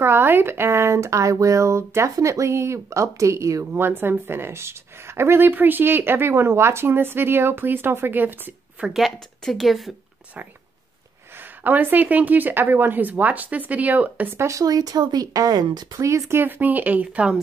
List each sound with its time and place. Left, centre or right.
0.0 s speech: right
3.7 s a woman's voice: right
9.4 s speech: centre
11.6 s speech: right
14.3 s speech: right
14.6 s speech: right
16.3 s speech: right